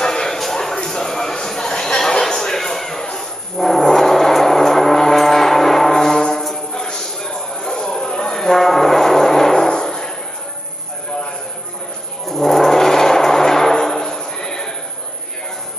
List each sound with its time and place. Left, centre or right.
0.0 s music: centre
0.4 s a sound: centre
3.2 s music: centre
12.3 s gong: centre